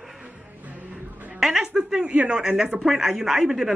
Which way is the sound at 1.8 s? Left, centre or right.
Centre.